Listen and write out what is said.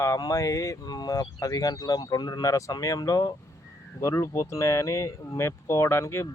అమ్మాయి 10 గంటల 2:30 సమయంలో గొర్రెలు పోతున్నాయని మేపుకోవడానికి.